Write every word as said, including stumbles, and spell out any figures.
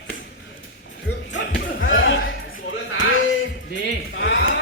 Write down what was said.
ดี สาม